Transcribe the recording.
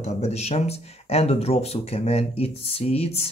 عباد الشمس، and drops وكمان its seeds.